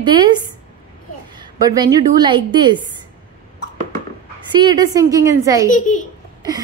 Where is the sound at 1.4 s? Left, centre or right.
Centre.